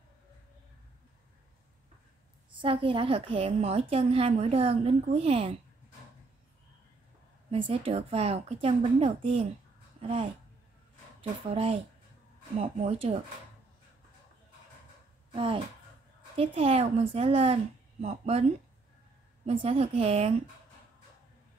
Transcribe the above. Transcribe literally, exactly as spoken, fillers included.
Sau khi đã thực hiện mỗi chân hai mũi đơn đến cuối hàng, mình sẽ trượt vào cái chân bính đầu tiên ở đây, trượt vào đây một mũi trượt. Rồi tiếp theo mình sẽ lên một bính, mình sẽ thực hiện.